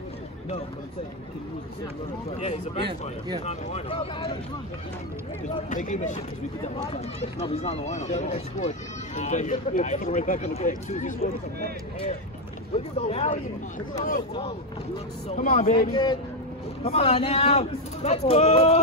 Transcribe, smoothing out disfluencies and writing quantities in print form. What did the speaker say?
No, but I'm saying, can you use the same runner twice? Yeah, he's a bench player. Yeah. He's not in the lineup. They gave us shit because we did that one time. No, but he's not in the lineup. The other guy scored. And then we put it right back in the bag. As soon as he scored, Come on, baby. Come on now. Let's go.